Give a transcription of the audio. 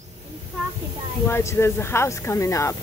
And crocodile. Watch, there's a house coming up.